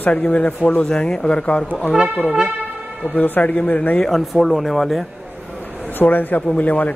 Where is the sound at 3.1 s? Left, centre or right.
Left.